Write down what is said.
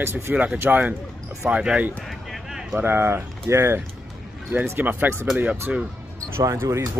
Makes me feel like a giant at 5'8". But yeah, I need to get my flexibility up too. Try and do what these